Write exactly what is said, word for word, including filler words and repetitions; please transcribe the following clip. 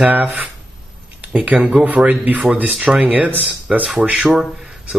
Half. You can go for it before destroying it, that's for sure. So.